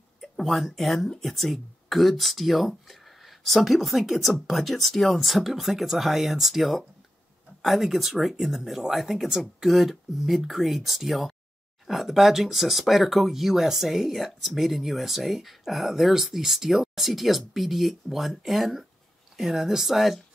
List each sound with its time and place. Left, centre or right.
0.2 s speech: centre